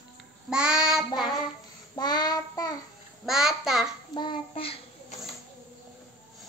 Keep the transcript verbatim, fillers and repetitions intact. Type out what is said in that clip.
Bata. Bata. Bata. Bata.